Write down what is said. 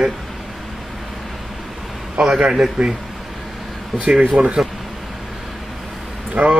Oh, that guy nicked me. Let's see if he's want to come. Oh.